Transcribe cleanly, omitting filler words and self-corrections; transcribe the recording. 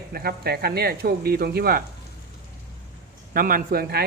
นะครับ แต่คันนี้โชคดีตรงที่ว่า น้ำมันเฟืองท้าย